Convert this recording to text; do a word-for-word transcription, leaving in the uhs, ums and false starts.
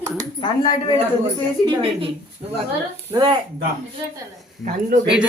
కళ్ళు అటు పెడుతుంది, ఫేస్ ఇట్లా పెడుతుంది. నువ్వే కళ్ళు.